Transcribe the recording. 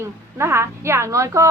นะคะ อย่างน้อยก็